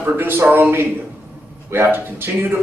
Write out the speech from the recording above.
Produce our own media. We have to continue to